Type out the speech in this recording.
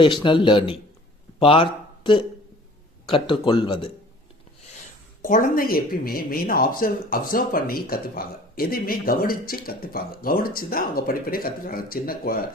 Learning, பார்த்து கற்றுக்கொள்வது. குழந்தைங்க எப்பயுமே மெயினாக அப்சர்வ் பண்ணி கற்றுப்பாங்க. எதையுமே கவனித்து கற்றுப்பாங்க. கவனித்து தான் அவங்க படிப்படியாக கற்றுக்கிறாங்க. சின்ன.